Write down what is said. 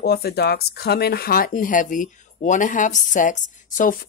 Orthodox, come in hot and heavy, want to have sex. So